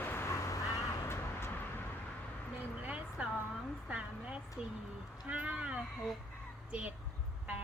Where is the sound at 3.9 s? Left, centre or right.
Centre.